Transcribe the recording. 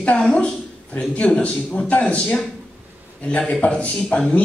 Estamos frente a una circunstancia en la que participan